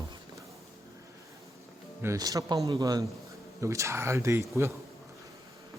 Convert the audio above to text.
네, 실학박물관 여기 잘 돼 있고요.